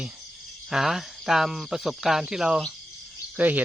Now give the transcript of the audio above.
หาตามประสบการณ์ที่เรา เคยเห็น